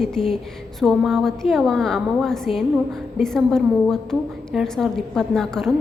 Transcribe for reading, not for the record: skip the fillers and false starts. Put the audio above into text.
Thithi Somavathi ಅಮಾವಾಸ್ಯೆಯನ್ನು December 30, 2024ರಂದು.